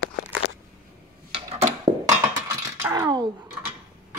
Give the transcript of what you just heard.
Ow!